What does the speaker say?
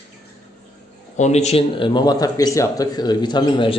Onun için mama takviyesi yaptık. Vitamin vereceğiz.